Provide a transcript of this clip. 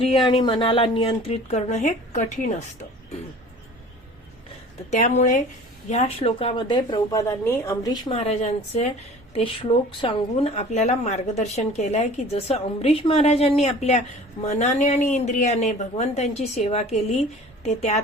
आणि मनाला नियंत्रित करणं हे कठीण असतं. तर त्यामुळे ह्या श्लोकामध्ये प्रभुपादांनी अमरीश महाराजांचे ते श्लोक सांगून आपल्याला मार्गदर्शन केलं आहे की जसं अमरीश महाराजांनी आपल्या मनाने आणि इंद्रियाने भगवंतांची सेवा केली, ते त्या.